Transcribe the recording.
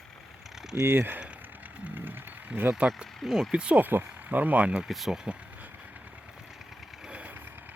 І вже так, ну, підсохло, нормально підсохло.